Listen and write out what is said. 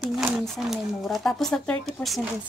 Nga minsan may mura. Tapos nag 30% din.